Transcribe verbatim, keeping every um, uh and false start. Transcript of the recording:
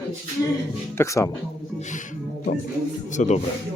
Так само. Ну, все добре.